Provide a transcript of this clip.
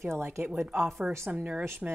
Feel like it would offer some nourishment.